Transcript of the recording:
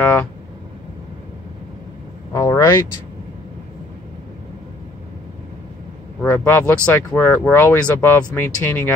All right. We're above. Looks like we're always above maintaining